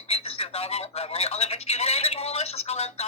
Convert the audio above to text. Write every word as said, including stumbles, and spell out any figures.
Підписів даного звернення. Але батьки не відмовилися, сказали, так.